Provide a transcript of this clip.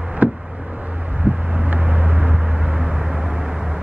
(no speech)